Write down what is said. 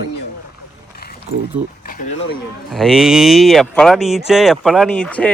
കൊതു. എപ്പോഴാ നീച്ചേ, എപ്പോഴാ നീച്ചേ?